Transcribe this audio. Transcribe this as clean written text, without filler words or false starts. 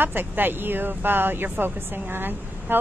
Topic that you're focusing on.